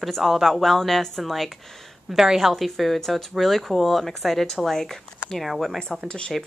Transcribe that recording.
But it's all about wellness and like very healthy food. So it's really cool. I'm excited to like, you know, whip myself into shape.